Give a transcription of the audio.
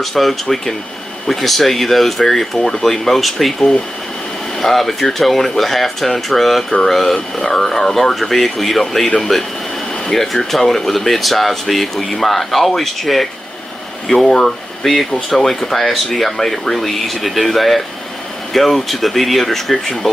Folks, we can sell you those very affordably. Most people, if you're towing it with a half-ton truck or a larger vehicle, you don't need them. But you know, if you're towing it with a mid-sized vehicle, you might. Always check your vehicle's towing capacity. I made it really easy to do that. Go to the video description below.